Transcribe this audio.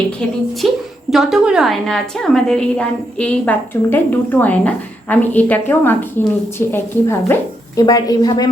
রেখে দিচ্ছি। যতগুলো আয়না আছে আমাদের এই বাথরুমটায় দুটো আয়না, আমি এটাকেও মাখিয়ে নিচ্ছি একইভাবে। এবার এইভাবে।